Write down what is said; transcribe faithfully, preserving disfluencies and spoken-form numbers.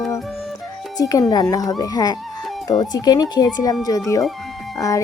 Chicken রান্না হবে। হ্যাঁ, তো চিকেনই খেয়েছিলাম যদিও। আর।